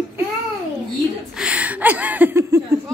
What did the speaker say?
Эй.